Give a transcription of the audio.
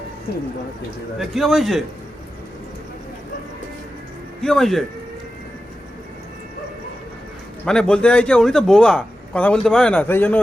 কিরকম হয়েছে? কিরকম হয়েছে? মানে বলতে চাইছে উনি তো বোবা, কথা বলতে পারে না, সেই জন্য।